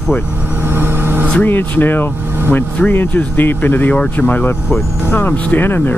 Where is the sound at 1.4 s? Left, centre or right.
Left.